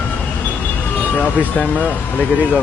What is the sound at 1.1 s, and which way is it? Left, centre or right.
Speech, left.